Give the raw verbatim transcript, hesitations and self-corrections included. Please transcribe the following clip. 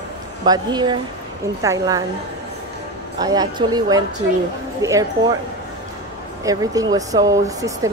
But here in Thailand, I actually went to the airport. Everything was so systematic.